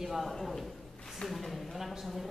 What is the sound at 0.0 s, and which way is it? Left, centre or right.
Speech, centre.